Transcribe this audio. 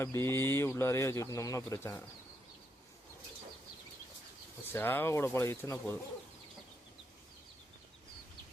அப்படியே உள்ளாரையே வச்சுக்கிட்டு இருந்தோம்னா பிரச்சனை. சேவை கூட பழகிச்சுன்னா போதும்.